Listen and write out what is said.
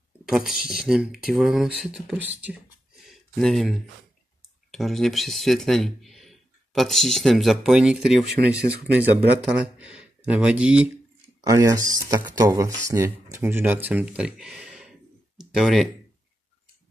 Patřičném, ty vole, ono se to prostě, nevím, to je hrozně přesvětlený. Patřičném zapojení, který ovšem nejsem schopný zabrat, ale nevadí, alias takto vlastně, to můžu dát sem tady. Teorie.